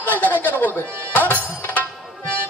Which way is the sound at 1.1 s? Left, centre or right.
Left.